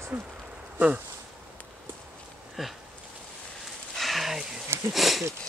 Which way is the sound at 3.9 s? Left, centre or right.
Centre.